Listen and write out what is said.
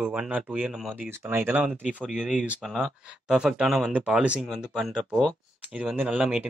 1 or 2 year நம்ம வந்து use பண்ணலாம். இதெல்லாம் வந்து 3-4 இயரே யூஸ் பண்ணலாம். பர்ஃபெக்டான வந்து பாலிசிங் வந்து பண்ணுறப்போ இது வந்து நல்லா மெயின்டைன்.